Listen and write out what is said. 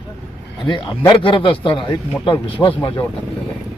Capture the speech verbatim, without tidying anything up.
आणि आमदार करत असताना एक मोठा विश्वास माझ्यावर टाकलेला आहे.